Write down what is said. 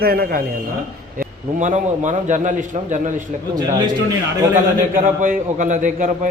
ఏదైనా కానీ అన్న, నువ్వు మనం జర్నలిస్టులం, జర్నలిస్టులకు నువ్వు జర్నలిస్టు, నేను అడగలేదని ఒకళ్ళ దగ్గర పోయి.